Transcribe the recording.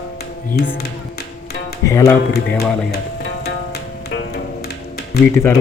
ఈసి, హేలాపురి దేవాలయాలు. వీటి